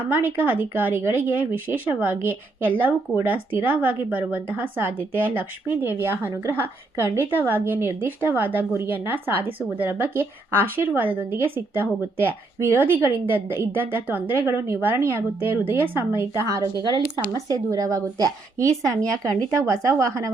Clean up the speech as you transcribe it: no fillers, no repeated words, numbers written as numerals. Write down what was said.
ಪ್ರಾಮಾಣಿಕ ಅಧಿಕಾರಿಗಳಿಗೆ ವಿಶೇಷವಾಗಿ ಎಲ್ಲವೂ ಕೂಡ ಸ್ಥಿರವಾಗಿ ಬರುವಂತಹ ಸಾಧ್ಯತೆ. ಲಕ್ಷ್ಮೀ ದೇವಿಯ ಅನುಗ್ರಹ ಖಂಡಿತವಾಗಿ ನಿರ್ದಿಷ್ಟವಾದ ಗುರಿಯನ್ನು ಸಾಧಿಸುವುದರ ಬಗ್ಗೆ ಆಶೀರ್ವಾದದೊಂದಿಗೆ ಸಿಗ್ತಾ ಹೋಗುತ್ತೆ. ವಿರೋಧಿಗಳಿಂದ ಇದ್ದಂಥ ತೊಂದರೆಗಳು ನಿವಾರಣೆಯಾಗುತ್ತೆ. ಹೃದಯ ಸಂಬಂಧಿತ ಆರೋಗ್ಯಗಳಲ್ಲಿ ಸಮಸ್ಯೆ ದೂರವಾಗುತ್ತೆ. ಈ ಸಮಯ ಖಂಡಿತ ಹೊಸ ವಾಹನ.